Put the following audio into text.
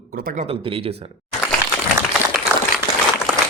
కృతజ్ఞతలు తెలియజేశారు.